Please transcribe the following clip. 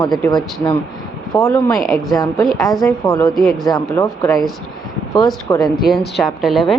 మొదటి వచనం. Follow my example as I follow the example of Christ. 1 Corinthians chapter 11.